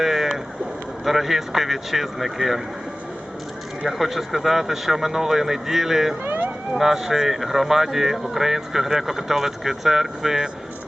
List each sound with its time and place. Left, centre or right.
0.0 s rowboat: centre
1.0 s speech: centre
3.8 s speech: centre
6.2 s emergency vehicle: right
6.7 s speech: centre